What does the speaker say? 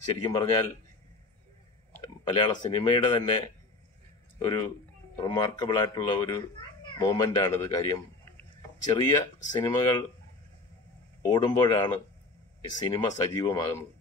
ശരിക്കും പറഞ്ഞാൽ മലയാള സിനിമയുടെ തന്നെ ഒരു റിമാർക്കബിൾ ആയിട്ടുള്ള ഒരു മൊമെന്റ് ആണിത്. കാര്യം ചെറിയ സിനിമകൾ ഓടുമ്പോഴാണ് സിനിമ സജീവമാകുന്നത്.